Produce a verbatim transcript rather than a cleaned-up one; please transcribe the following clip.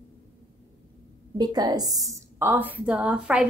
Because of the private.